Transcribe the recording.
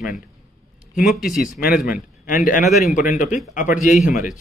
Hemoptysis management, and another important topic, upper GI hemorrhage.